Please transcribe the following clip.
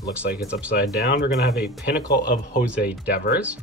Looks like it's upside down. We're going to have a Pinnacle of Jose Devers.